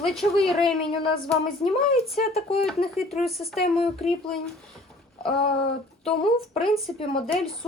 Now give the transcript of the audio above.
Плечовий ремінь у нас з вами знімається такою нехитрою системою кріплень. Тому, в принципі, модель.